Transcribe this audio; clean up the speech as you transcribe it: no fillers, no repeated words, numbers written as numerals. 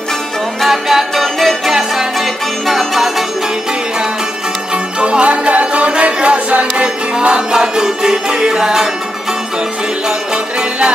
Το μάγκα τον έπιασανε, τη μάπα του την πήραν. Το μάγκα τον έπιασανε, τη μάπα του την πήραν. Στο ξύλο το τρελά.